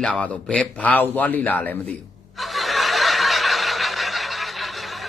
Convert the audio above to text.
လာပါတော့ဘယ်ဘာကိုသွားလေ့လာလဲမသိဘူး။